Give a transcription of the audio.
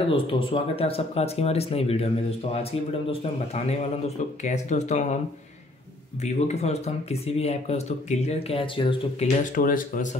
दोस्तों, स्वागत है आप सबका आज की हमारी इस नई वीडियो में। दोस्तों आज की वीडियो में दोस्तों हम बताने वाला हूँ दोस्तों कैसे दोस्तों हम वीवो के फ़ोन दोस्तों हम किसी भी ऐप का दोस्तों क्लियर कैच या दोस्तों क्लियर स्टोरेज कर सकते।